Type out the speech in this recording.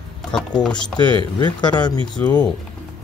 加工して上から水を。